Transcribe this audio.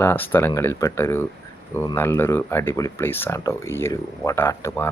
സ്ഥലങ്ങളിൽപ്പെട്ടൊരു നല്ലൊരു അടിപൊളി പ്ലേസാണ് കേട്ടോ ഈ ഒരു വടാട്ടുപാറ.